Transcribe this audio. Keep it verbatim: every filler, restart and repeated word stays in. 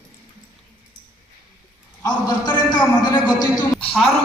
ಅವ್ರು ಬರ್ತಾರೆ ಅಂತ ಮೊದಲೇ ಗೊತ್ತಿತ್ತು. ಆರು.